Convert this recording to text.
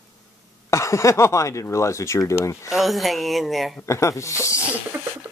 Oh, I didn't realize what you were doing. I was hanging in there.